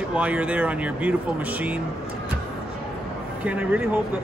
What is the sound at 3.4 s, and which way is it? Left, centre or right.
Speech, centre.